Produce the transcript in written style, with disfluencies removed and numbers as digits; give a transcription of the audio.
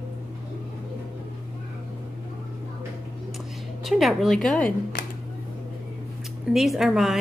Turned out really good. These are my